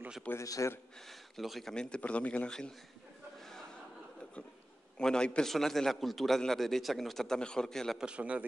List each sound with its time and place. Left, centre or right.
0.4 s a man's voice: left
1.3 s a man's voice: centre
1.7 s a man's voice: centre
4.9 s a man's voice: centre
8.0 s a man's voice: centre